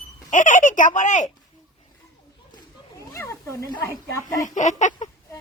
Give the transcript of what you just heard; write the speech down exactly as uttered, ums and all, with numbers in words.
เอ้ยจับมาได้ ตัวน้อยๆจับได้